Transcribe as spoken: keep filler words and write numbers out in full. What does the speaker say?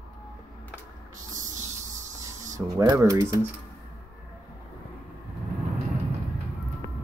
So whatever reasons.